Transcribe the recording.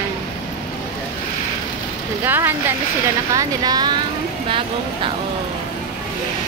Naghahanda na sila ng kanilang bagong taon.